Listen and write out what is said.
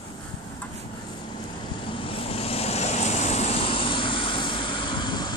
(no speech)